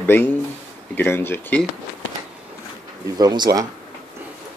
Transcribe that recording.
Bem grande aqui. E vamos lá.